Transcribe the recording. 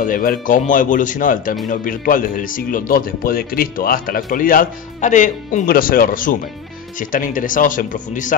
De ver cómo ha evolucionado el término virtual desde el siglo II después de Cristo hasta la actualidad, haré un grosero resumen. Si están interesados en profundizar,